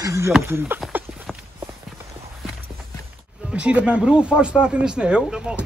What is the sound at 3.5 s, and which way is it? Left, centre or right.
Speech, right.